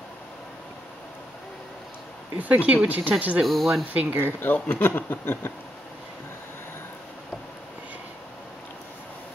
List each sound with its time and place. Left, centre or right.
2.3 s speech: right
3.4 s speech: centre
3.9 s speech: right
4.6 s a sound: left